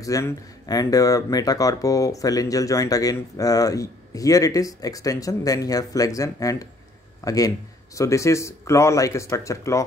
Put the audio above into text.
And metacarpophalangeal joint again, here it is extension, then you have flexion, and again. So this is claw like structure, claw.